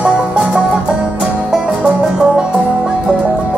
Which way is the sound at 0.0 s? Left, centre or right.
Right.